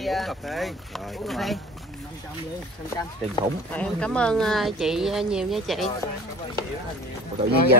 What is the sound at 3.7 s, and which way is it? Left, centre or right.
Speech, centre.